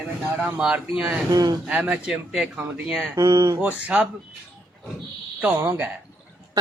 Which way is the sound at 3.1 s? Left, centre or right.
Right.